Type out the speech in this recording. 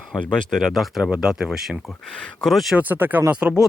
Ось бачите, рядах треба дати вощинку. Коротше, оце така в нас робота.